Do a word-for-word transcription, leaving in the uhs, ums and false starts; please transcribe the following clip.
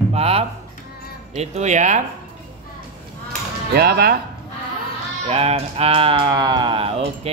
Paham? Itu yang ya apa? Yang A. Oke.